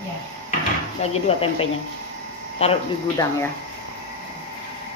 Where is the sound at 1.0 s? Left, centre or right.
Left.